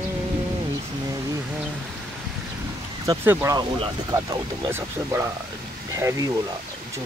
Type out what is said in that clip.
इसमें भी है। सबसे बड़ा ओला दिखाता हूँ तुम्हें, सबसे बड़ा हैवी ओला जो।